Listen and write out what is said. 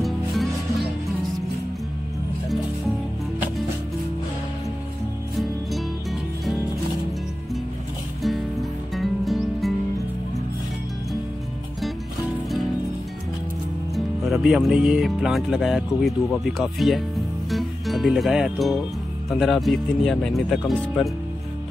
और अभी हमने ये प्लांट लगाया क्योंकि धूप अभी काफ़ी है, अभी लगाया है तो 15-20 दिन या महीने तक हम इस पर।